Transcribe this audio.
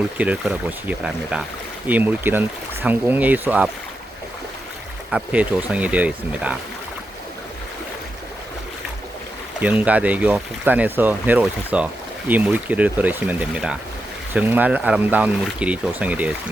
물길을 걸어보시기 바랍니다. 이 물길은 상공회의소 앞에 조성이 되어 있습니다. 영가대교 북단에서 내려오셔서 이 물길을 걸으시면 됩니다. 정말 아름다운 물길이 조성이 되어 있습니다.